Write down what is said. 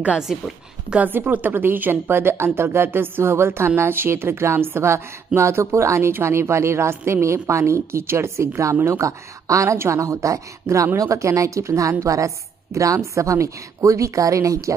गाजीपुर उत्तर प्रदेश जनपद अंतर्गत सुहवल थाना क्षेत्र ग्राम सभा माधोपुर आने जाने वाले रास्ते में पानी कीचड़ से ग्रामीणों का आना जाना होता है। ग्रामीणों का कहना है कि प्रधान द्वारा ग्राम सभा में कोई भी कार्य नहीं किया।